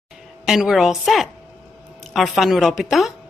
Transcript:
And we're all set. Our Fanouropita